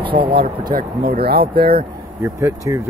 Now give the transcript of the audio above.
Saltwater protect motor out there. Your pit tubes